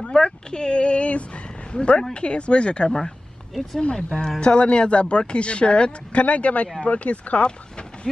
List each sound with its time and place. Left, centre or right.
0.1 s a sound: left
2.1 s speech: left
3.9 s speech: centre